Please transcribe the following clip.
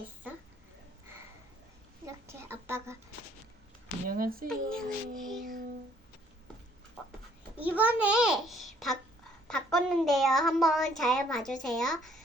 있어? 이렇게 아빠가 안녕하세요. 안녕하세요. 이번에 바꿨는데요. 한번 잘 봐주세요.